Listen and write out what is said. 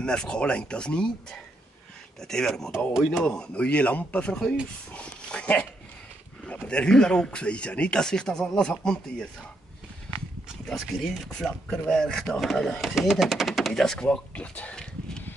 MFK lenkt das nicht. Dann werden wir da auch noch neue Lampen verkaufen. Aber der Hühnerochs weiss ja nicht, dass ich das alles abmontiert habe. Das Grillflackerwerk da, seht ihr, wie das gewackelt.